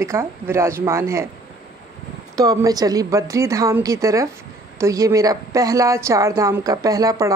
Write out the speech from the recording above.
का विराजमान है। तो अब मैं चली बद्री धाम की तरफ। तो ये मेरा पहला चार धाम का पहला पड़ाव।